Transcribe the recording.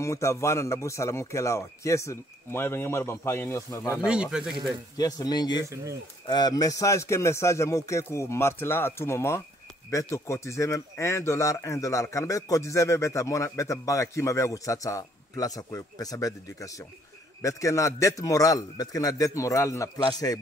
Mu ta vanda na busala mu kele awa. Kiese, moyen ve nge mona bampangi nyonso me vanda awa. Mingi mpenza kibeni. Kiese mingi. Kiese mingi. Message ke message ya mu ke ku marteler à tout moment. Beto cotiser même 1 dollar, 1 dollar. Kana beto cotiser ve, beto mona, beto baka kima ve ya kusatsa place ya kupesa beto éducation. Beto ke na dette morale, beto ke na dette morale na place yayi.